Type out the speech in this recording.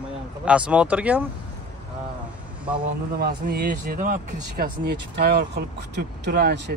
Осмотр gami? Ha, balonni nimasini yesh dedim, крышка sini yechib tayyor qilib kutib turan.